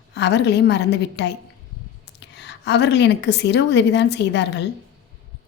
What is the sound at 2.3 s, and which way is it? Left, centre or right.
A woman's voice, left.